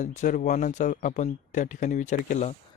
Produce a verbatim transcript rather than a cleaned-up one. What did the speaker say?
जर वाणांचा आपण त्या ठिकाणी विचार केला.